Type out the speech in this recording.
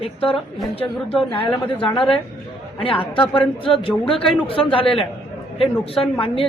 एकतर यांच्या विरुद्ध न्यायालयामध्ये जाणार आहे आणि आत्तापर्यंत जेवढं काही नुकसान झालेलं आहे हे नुकसान माननीय.